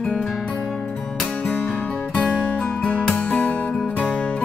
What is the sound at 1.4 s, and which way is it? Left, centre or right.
Music, left.